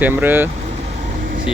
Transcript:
Kamera.